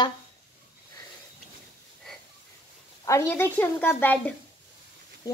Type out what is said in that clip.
और ये देखिए उनका बेड।